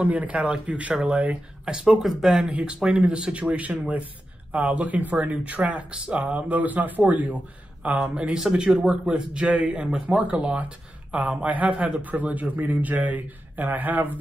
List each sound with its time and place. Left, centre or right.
0.0 s speech: right
1.7 s speech: centre
2.5 s speech: centre
8.1 s speech: right